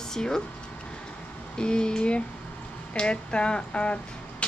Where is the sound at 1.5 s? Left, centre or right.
Left.